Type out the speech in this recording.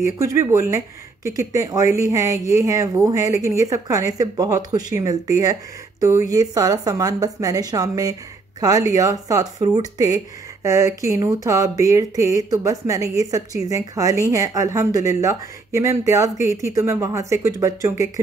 कुछ भी बोल लें कि कितने ऑयली हैं, ये हैं, वो हैं, लेकिन ये सब खाने से बहुत खुशी मिलती है। तो ये सारा सामान बस मैंने शाम में खा लिया, साथ फ्रूट थे, कीनू था, बेर थे, तो बस मैंने ये सब चीज़ें खा ली हैं अल्हम्दुलिल्लाह। ये मैं इम्तियाज़ गई थी तो मैं वहाँ से कुछ बच्चों के।